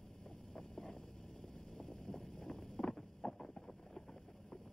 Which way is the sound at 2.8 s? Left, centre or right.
Centre.